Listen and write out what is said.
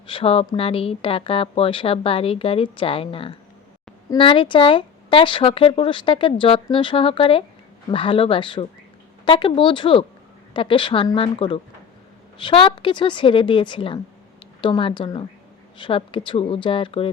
সব নারী টাকা পয়সা বাড়ি গাড়ি চায় না। নারী চায় তার শখের পুরুষ তাকে যত্ন সহকারে ভালোবাসুক, তাকে বুঝুক, তাকে সম্মান করুক। সব কিছু ছেড়ে দিয়েছিলাম তোমার জন্য, সব কিছু উজাড় করে।